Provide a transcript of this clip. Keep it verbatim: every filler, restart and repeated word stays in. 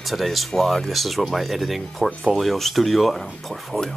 Today's vlog. This is what my editing portfolio studio, I don't portfolio.